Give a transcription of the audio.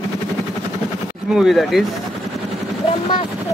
Movie that is? Brahmastra.